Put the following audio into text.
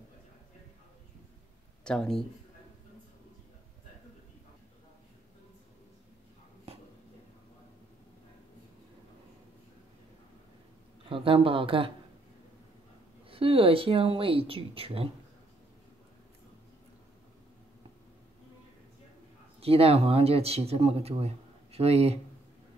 枣泥。好看不好看？色香味俱全。鸡蛋黄就起这么个作用，所以。